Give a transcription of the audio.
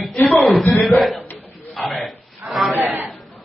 Ibo ò sí mi bẹ́ẹ̀. Amen. Amen.